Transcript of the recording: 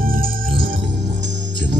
Ακόμα και.